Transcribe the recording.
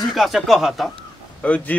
का से कहता। जी।